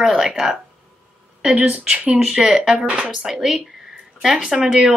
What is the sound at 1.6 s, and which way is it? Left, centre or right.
Speech, right.